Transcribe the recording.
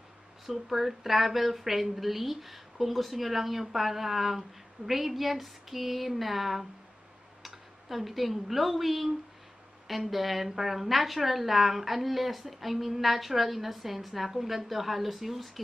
Super travel friendly. Kung gusto nyo lang yung parang radiant skin na tawag dito yung glowing, and then parang natural lang, unless, I mean natural in a sense na kung ganito halos yung skin.